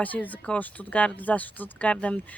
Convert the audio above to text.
Właśnie koło Stuttgartu, za Stuttgartem.